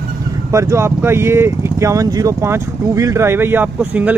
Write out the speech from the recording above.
पर जो आपका ये 5105 two wheel drive है, ये आपको सिंगल